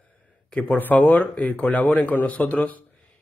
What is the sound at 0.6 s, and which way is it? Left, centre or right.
Speech, left.